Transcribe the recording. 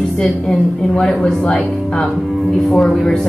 Interested in what it was like before we were so